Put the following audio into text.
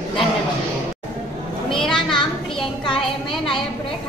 धन्यवाद। मेरा नाम प्रियंका है, मैं नायपुरा।